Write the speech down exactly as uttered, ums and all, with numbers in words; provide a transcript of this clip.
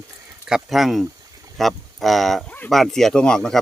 ครับทั้งครับอ่าบ้านเสียทั่วงอกนะครับ